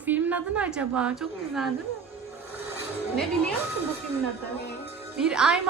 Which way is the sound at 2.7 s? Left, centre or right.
Centre.